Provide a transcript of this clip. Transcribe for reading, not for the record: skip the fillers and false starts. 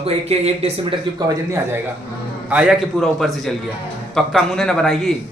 एक decimetre cube का वजन नहीं आ जाएगा? आया कि पूरा ऊपर से चल गया? पक्का मुंह ना बनाएगी।